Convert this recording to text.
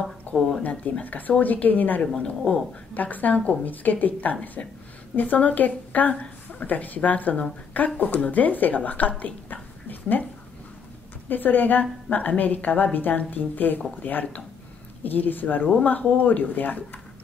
こうなんて言いますか、相似形になるものをたくさんこう見つけていったんです。でその結果、私はその各国の前世が分かっていったんですね。でそれが、アメリカはビザンティン帝国であると、イギリスはローマ法王領である。